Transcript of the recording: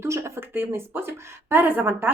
Дуже ефективний спосіб перезавантажити.